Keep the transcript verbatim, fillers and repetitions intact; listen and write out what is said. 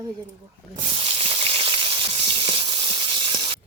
ভেজে নিব।